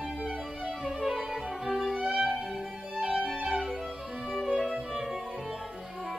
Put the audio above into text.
(no speech)